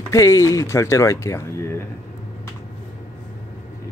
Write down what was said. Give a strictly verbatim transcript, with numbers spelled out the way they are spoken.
페이 결제로 할게요. 예.